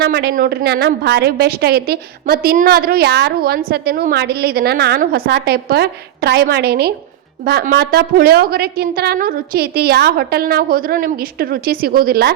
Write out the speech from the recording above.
ಮಾಡೇನಿ ನೋಡ್ರಿ ನಾನು, ಭಾರಿ ಬೆಸ್ಟ್ ಆಗೈತಿ. ಮತ್ತು ಇನ್ನಾದರೂ ಯಾರು ಒಂದು ಸತಿನೂ ಮಾಡಿಲ್ಲ ಇದನ್ನು. ನಾನು ಹೊಸ ಟೈಪ್ ಟ್ರೈ ಮಾಡೇನಿ. ಮತ್ತು ಪುಳಿಯೋಗರೆಕ್ಕಿಂತನೂ ರುಚಿ ಐತಿ. ಯಾವ ಹೋಟೆಲ್ನಾಗ ಹೋದರೂ ನಿಮ್ಗೆ ಇಷ್ಟು ರುಚಿ ಸಿಗೋದಿಲ್ಲ.